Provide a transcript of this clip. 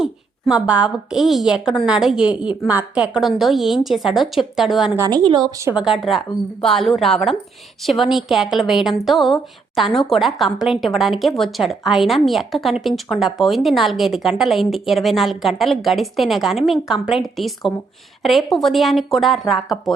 మా బావకి ఎక్కడున్నాడో, మా అక్క ఎక్కడుందో, ఏం చేశాడో చెప్తాడు అనగానే ఈలోపు శివగాడు బాలు రావడం, శివని కేకలు వేయడంతో తను కూడా కంప్లైంట్ ఇవ్వడానికే వచ్చాడు. అయినా మీ అక్క కనిపించకుండా పోయింది, 4-5 గంటలైంది, 24 గంటలు గడిస్తేనే కానీ మేము కంప్లైంట్ తీసుకోము, రేపు ఉదయానికి కూడా రాకపోతే.